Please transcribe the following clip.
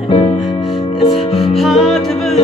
It's hard to believe.